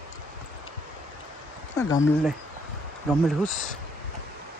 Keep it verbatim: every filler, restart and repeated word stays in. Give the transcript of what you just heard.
Gamle, gammel hus.